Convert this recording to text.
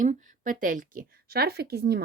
петельки. Шарфики знімаю.